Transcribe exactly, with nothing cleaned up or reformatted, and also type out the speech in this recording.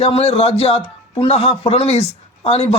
त्यामुळे राज्यात पुन्हा हा फडणवीस आणि.